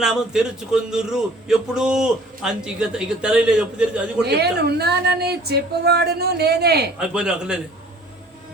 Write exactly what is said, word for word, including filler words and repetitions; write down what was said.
నామం తెరుచుకొందురు. ఎప్పుడు అంత ఇక ఇక తెరలేదు, ఎప్పుడు తెరుచు అది కూడా చెప్తా. నేనున్నానని చెప్పువాడును నేనే. అయిపోయింది, అక్కర్లేదు.